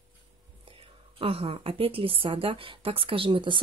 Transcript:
Ага, опять лиса, да? Так скажем, это